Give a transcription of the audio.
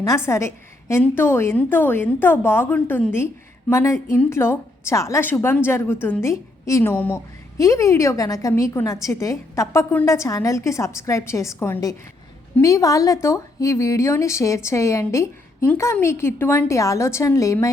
సరే ఎంతో ఎంతో ఎంతో బాగుంటుంది. మన ఇంట్లో చాలా శుభం జరుగుతుంది ఈ నోము. ఈ వీడియో గనక మీకు నచ్చితే తప్పకుండా ఛానల్కి సబ్స్క్రైబ్ చేసుకోండి. మీ వాళ్ళతో ఈ వీడియోని షేర్ చేయండి. ఇంకా మీకు ఇటువంటి ఆలోచనలు ఏమైనా